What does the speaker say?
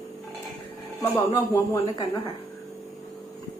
มาบอกน้องหัวมวนด้วยกันเนาะค่ะ